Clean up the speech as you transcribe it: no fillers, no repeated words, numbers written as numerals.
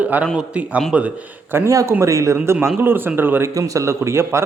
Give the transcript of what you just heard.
650 கன்னியாகுமரியிலிருந்து Mangalore central வரைக்கும் செல்லக்கூடிய.